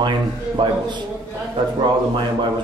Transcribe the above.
Mayan Bibles. That's where all the Mayan Bibles.